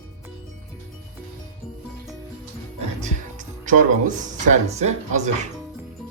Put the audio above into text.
Evet, çorbamız servise hazır.